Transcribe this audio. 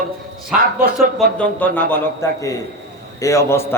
7 বছর পর্যন্ত নাবালক থাকে। এই অবস্থা।